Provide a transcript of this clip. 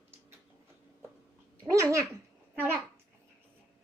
มันหยำยาก เฒ่าแล้ว